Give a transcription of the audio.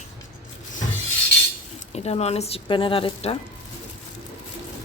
এটা non stick প্যানের আরেকটা।